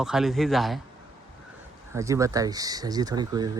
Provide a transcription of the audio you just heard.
ખાલી થઈ જાય. હજી બતાવીશ, હજી થોડીક.